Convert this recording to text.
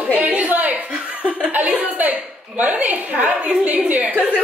And she's like, Alisa was like, why do they have these things here? Because it